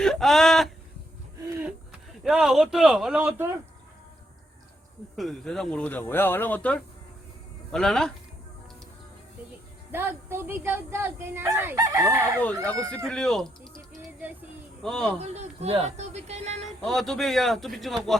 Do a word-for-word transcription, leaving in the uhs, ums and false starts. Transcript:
아! 야, water! Walang water? 세상 모르고 자고. 야, walang water? Wala na? Tubig. Dog, tubig daw, dog, kay nanay. 어, ako, ako sipilyo. Sisipin daw si... 어, 야. Tubig kay nanay. 어, tubig, 야, tubig 좀 갖고 와.